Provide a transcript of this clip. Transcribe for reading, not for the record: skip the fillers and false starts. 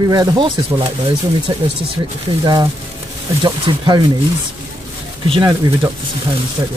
Where the horses were like those when we take those to feed our adopted ponies, because you know that we've adopted some ponies, don't you?